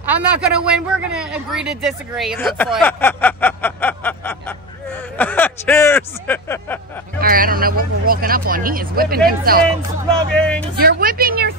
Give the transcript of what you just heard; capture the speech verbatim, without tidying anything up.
I'm not gonna win. We're gonna agree to disagree, it looks like. Cheers. All right, I don't know what we're walking up on. He is whipping himself. You're whipping yourself.